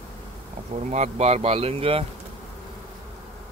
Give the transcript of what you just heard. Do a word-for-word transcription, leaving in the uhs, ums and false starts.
A format barba lângă.